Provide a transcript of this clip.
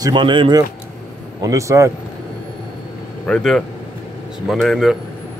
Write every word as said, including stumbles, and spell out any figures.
See my name here on this side? Right there. See my name there?